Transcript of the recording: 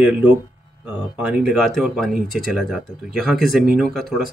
लोग पानी लगाते हैं और पानी नीचे चला जाता है। तो यहाँ की ज़मीनों का थोड़ा सा।